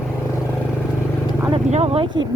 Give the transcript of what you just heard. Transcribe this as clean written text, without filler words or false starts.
เอาละพี่น้องเอ้ยคลิป